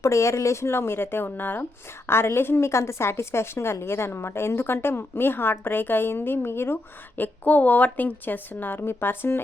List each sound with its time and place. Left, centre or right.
0.0 s a woman's voice: left
2.0 s a woman's voice: left
7.2 s speech: left